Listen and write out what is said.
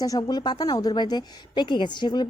সবগুলো পাতা না ওদের বাড়িতে পেকে গেছে, সেগুলো।